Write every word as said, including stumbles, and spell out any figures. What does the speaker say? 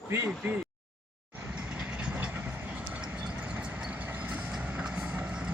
Free free.